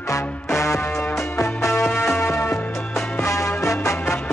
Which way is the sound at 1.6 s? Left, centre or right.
Left.